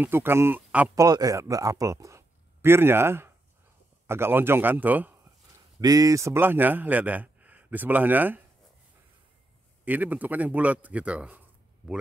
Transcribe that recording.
Bentukan apel, pirnya agak lonjong kan tuh. Di sebelahnya, lihat ya. Di sebelahnya ini bentukannya yang bulat gitu.